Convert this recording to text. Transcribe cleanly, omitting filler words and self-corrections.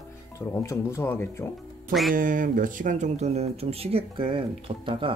저를 엄청 무서워하겠죠? 우선은 몇 시간 정도는 좀 쉬게끔 뒀다가.